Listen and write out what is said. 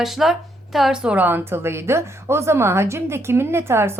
Arkadaşlar ters orantılıydı. O zaman hacim de kiminle ters